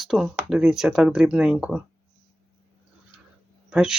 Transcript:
Дивіться, так дрібненько. Бачите?